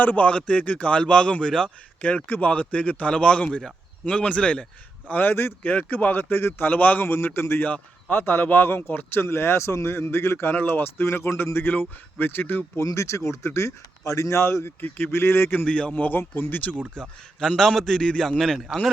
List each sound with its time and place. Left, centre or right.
0.0 s a man's voice: left
2.0 s speech: left
5.0 s speech: left
9.2 s a man's voice: left
12.8 s speech: left
14.8 s speech: left
15.6 s speech: left
16.9 s a man's voice: centre
18.3 s speech: centre